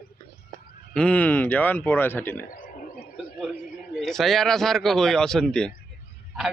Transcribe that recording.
जवान पोरासाठी नाही, सयारासारखं होय असन ते.